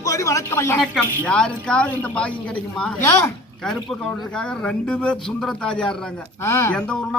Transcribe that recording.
கோடி வணக்கம் ஐயா. வணக்கம். யாருக்காவது இந்த பாக்கியம் கிடைக்குமா? ஏன்? கருப்பு கவுண்டருக்காக 2 பேர் சுந்தரத்தாதி ஆடுறாங்க. எந்த ஊர்னா?